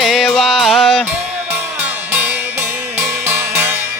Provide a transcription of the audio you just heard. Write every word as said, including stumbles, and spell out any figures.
દેવા.